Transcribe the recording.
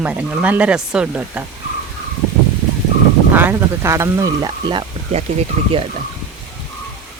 മരങ്ങൾ നല്ല രസമുണ്ട് കേട്ടോ. താഴെ നമുക്ക് കടന്നുമില്ല, എല്ലാം വൃത്തിയാക്കി ഇട്ടിരിക്കുക കേട്ടോ.